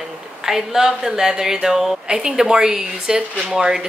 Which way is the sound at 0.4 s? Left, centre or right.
Centre.